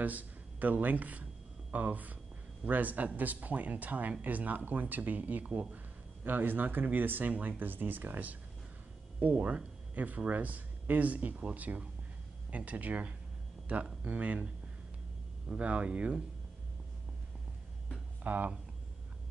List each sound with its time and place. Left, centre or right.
0.0 s speech: right
18.2 s speech: right